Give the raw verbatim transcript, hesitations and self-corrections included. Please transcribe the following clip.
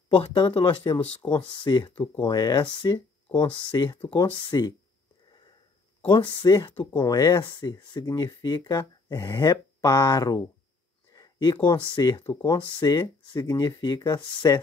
Portanto, nós temos conserto com S, concerto com C. Conserto com S significa reparo e concerto com C significa.